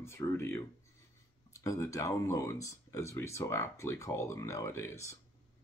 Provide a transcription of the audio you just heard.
Through to you. The downloads, as we so aptly call them nowadays.